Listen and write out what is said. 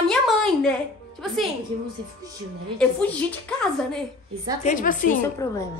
Minha mãe, né? Tipo assim. Porque você fugiu, né, Letícia? Eu fugi de casa, né? Exatamente. Então, tipo assim, esse é o problema.